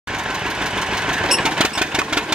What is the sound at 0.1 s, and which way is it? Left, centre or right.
Engine, centre.